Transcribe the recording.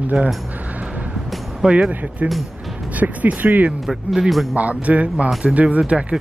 And well, he had a hit in 63 in Britain, didn't he, Wink Martindale with the Decca